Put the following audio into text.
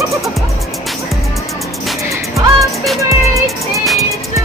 Happy birthday to